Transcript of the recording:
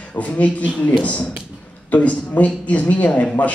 В некий лес. То есть мы изменяем масштаб.